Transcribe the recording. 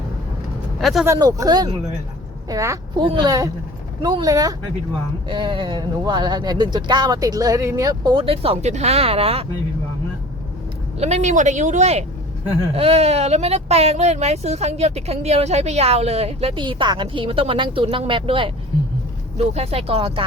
แล้วจะสนุกขึ้น พุ่งเลยล่ะ เห็นไหมพุ่งเลย นุ่มเลยนะ ไม่ผิดหวัง เออหนูว่าแล้วเนี่ย1.9มาติดเลยทีเนี้ยปู๊ดได้2.5นะ ไม่ผิดหวังแล้ว แล้วไม่มีหมดอายุด้วย เออ แล้วไม่ได้แปลงด้วยเห็นไหมซื้อครั้งเดียวติดครั้งเดียวเราใช้ไปยาวเลย และดีต่างกันทีไม่ต้องมานั่งจูนนั่งแมปด้วย ดูแค่ไส้กรองอากาศ